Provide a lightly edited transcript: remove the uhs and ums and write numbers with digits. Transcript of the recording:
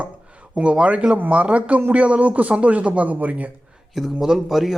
உங்கள் வாழ்க்கையில் மறக்க முடியாத அளவுக்கு சந்தோஷத்தை பார்க்க போகிறீங்க. இதுக்கு முதல் பரிகாரம்.